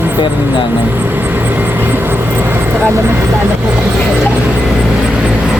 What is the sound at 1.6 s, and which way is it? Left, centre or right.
Vehicle, right.